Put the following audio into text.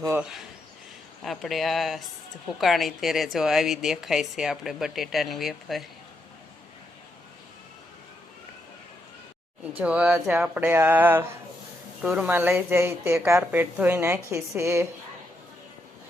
જો આપણે આ હુકાણી ત્યારે જો આવી દેખાય છે આપણે બટેટાની વેફર. જો આજે આપણે આ ટૂરમાં લઈ જઈ તે કાર્પેટ ધોઈ નાખી છે.